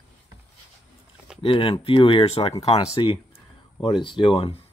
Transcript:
Get it in view here so I can kind of see what it's doing.